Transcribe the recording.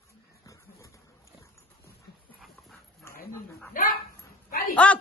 No! Buddy! Oh.